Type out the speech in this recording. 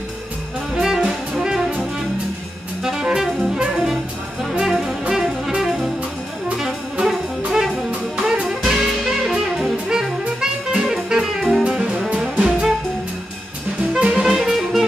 (no speech)